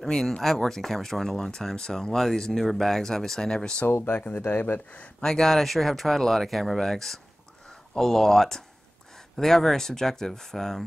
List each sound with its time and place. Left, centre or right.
0.0 s speech: centre
4.1 s speech: left
5.2 s speech: centre